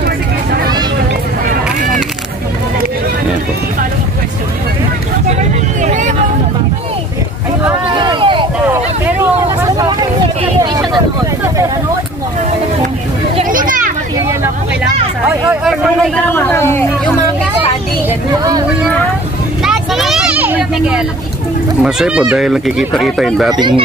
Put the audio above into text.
Ayan po. Pero hindi siya nanood. Yung mga case study, ganun. Daddy! Masaya po dahil nakikita-kita yung dating